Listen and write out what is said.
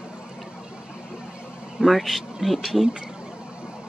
March 19th.